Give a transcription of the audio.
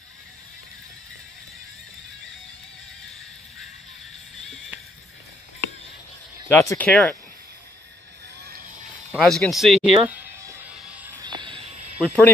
That's a carrot. As you can see here, we pretty